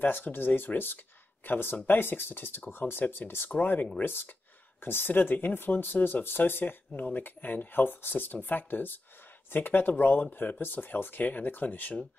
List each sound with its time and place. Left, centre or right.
0.0 s speech: left
6.2 s speech: left
6.9 s speech: left